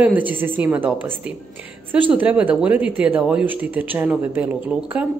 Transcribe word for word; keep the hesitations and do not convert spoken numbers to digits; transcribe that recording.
Verujem da će se svima dopasti. Sve što treba da uradite je da oljuštite čenove belog luka.